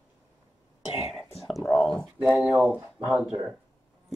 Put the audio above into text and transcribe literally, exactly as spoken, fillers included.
Damn it, I'm wrong. Daniel Hunter.